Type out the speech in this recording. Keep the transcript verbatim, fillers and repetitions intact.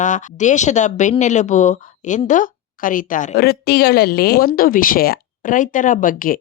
ದೇಶದ ಬೆನ್ನೆಲುಬು ಎಂದು ಕರೀತಾರೆ. ವೃತ್ತಿಗಳಲ್ಲಿ ಒಂದು ವಿಷಯ ರೈತರ ಬಗ್ಗೆ.